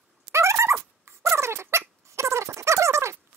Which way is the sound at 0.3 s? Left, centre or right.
Right.